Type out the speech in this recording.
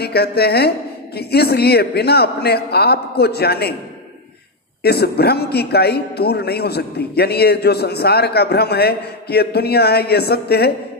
कहते हैं कि इसलिए बिना अपने आप को जाने इस भ्रम की काई दूर नहीं हो सकती। यानी ये जो संसार का भ्रम है कि ये दुनिया है, ये सत्य है,